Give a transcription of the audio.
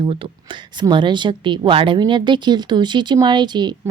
होतो. स्मरणशक्ती वाढविण्यात देखील तुळशीची माळेची.